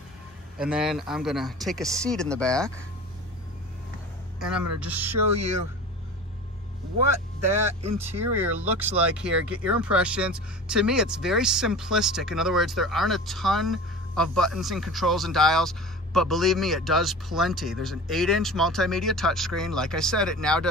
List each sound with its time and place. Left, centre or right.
0.6 s speech: centre
4.4 s a man's voice: centre
5.1 s speech: right
8.0 s speech: centre